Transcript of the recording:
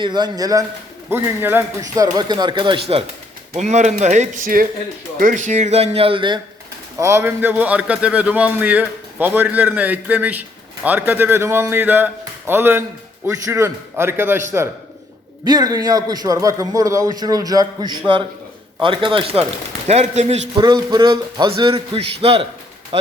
Kırşehir'den gelen, bugün gelen kuşlar bakın arkadaşlar. Bunların da hepsi Kırşehir'den geldi. Abim de bu Arkatepe Dumanlı'yı favorilerine eklemiş. Arkatepe Dumanlı'yı da alın uçurun arkadaşlar. Bir dünya kuş var. Bakın burada uçurulacak kuşlar. Arkadaşlar tertemiz pırıl pırıl hazır kuşlar.